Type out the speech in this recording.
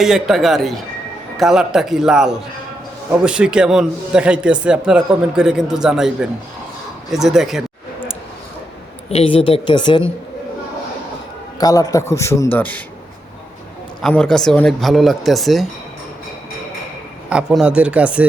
এই একটা গাড়ি, কালারটা কি লাল, অবশ্যই কেমন দেখাইতেছে আপনারা কমেন্ট করে কিন্তু জানাইবেন। এই যে দেখেন, এই যে দেখতেছেন কালারটা খুব সুন্দর, আমার কাছে অনেক ভালো লাগতেছে। আপনাদের কাছে।